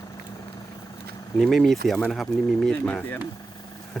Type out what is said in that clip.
นี่ไม่มีเสียมนะครับ นี่มีมีดมา ไม่เสียม